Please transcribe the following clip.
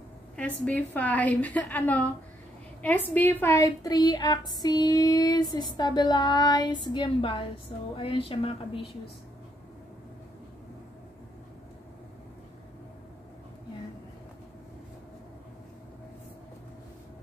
SB5, SB5 3-axis stabilized gimbal. So, ayan siya mga kabisyo's. Ayan.